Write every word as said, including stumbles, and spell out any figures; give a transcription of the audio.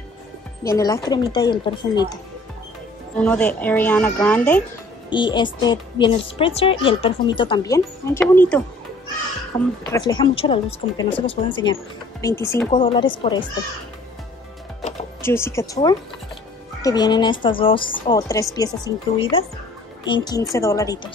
Viene la cremita y el perfumito. Uno de Ariana Grande. Y este viene el spritzer y el perfumito también. Vean qué bonito. Como refleja mucho la luz, como que no se los puedo enseñar. veinticinco dólares por este. Juicy Couture, que vienen estas dos o tres piezas incluidas en quince dolaritos.